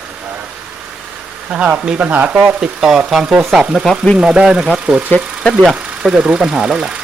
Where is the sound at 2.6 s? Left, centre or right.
Centre.